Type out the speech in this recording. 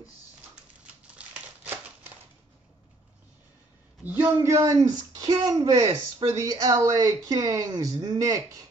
Young Guns Canvas for the LA Kings, Nick